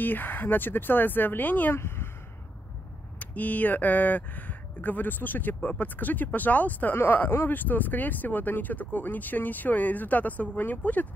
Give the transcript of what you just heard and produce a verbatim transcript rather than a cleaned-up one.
И, значит, написала я заявление, и э, говорю: «Слушайте, подскажите, пожалуйста». Ну, а он говорит, что, скорее всего, это ничего такого, ничего, ничего, результата особого не будет.